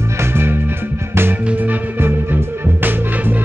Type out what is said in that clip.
(no speech)